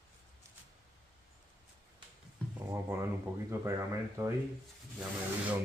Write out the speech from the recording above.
Vamos a poner un poquito de pegamento ahí. Ya me vi.